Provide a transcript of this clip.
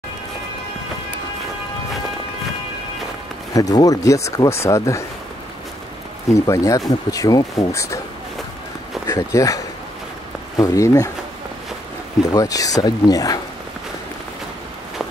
Двор детского сада непонятно почему пуст. Хотя время 2 часа дня.